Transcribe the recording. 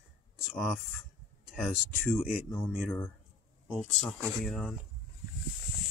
It's off. It has two 8mm bolts holding it on.